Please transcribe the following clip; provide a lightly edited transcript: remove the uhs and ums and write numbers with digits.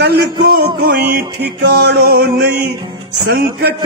कल को कोई ठिकाणो नहीं, संकट।